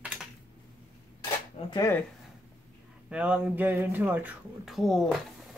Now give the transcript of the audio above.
Okay, now let me get into my tool.